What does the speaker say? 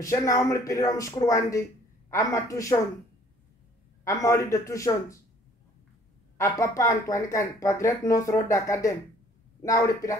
Bushe naumulipilila umushikulu wandi ama tuition, ama holiday tuitions apa pantu anikani pa Great North Road Academy? Naulipila.